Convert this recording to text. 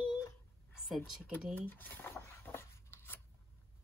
Said Chickadee.